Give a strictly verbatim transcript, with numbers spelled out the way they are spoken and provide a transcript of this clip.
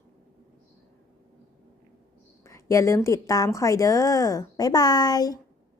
อย่าลืมติดตามข้อยเด้อ บ๊ายบาย.